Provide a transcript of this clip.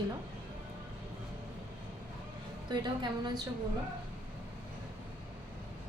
তো এটাও কেমন হয়েছে বলো।